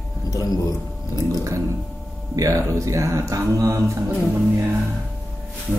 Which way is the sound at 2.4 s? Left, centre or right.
Right.